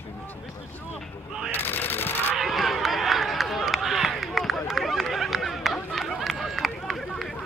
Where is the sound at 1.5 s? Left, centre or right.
Left.